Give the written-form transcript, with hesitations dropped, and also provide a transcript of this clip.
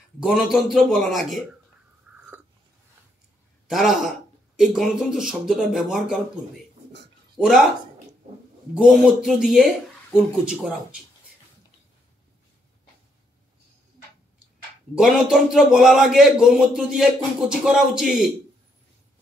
গণতন্ত্র বলার আগে তারা এই গণতন্ত্র শব্দটা ব্যবহার করার পূর্বে ওরা গোমূত্র দিয়ে কুলকুচি করা উচিত। গণতন্ত্র বলার আগে গোমূত্র দিয়ে কুলকুচি করা উচিত।